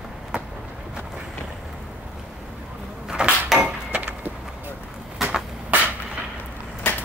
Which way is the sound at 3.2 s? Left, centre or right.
Centre.